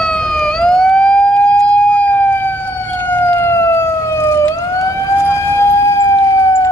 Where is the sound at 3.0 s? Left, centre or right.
Left.